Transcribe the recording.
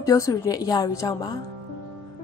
ပြောဆိုနေတဲ့အရာတွေကြောင့်ပါ။